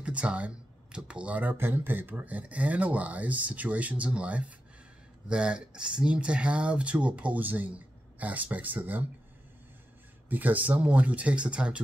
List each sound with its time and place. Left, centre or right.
0.0 s a sound: centre
0.9 s speech: centre
10.3 s speech: right